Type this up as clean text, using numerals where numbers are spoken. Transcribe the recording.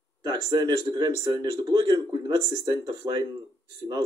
Так, соревнования между игроками, соревнования между блогерами. Кульминацией станет офлайн финал.